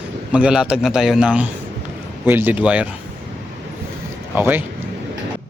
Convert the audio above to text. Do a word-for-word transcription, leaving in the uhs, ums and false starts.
Maglalatag na tayo ng welded wire. Okay?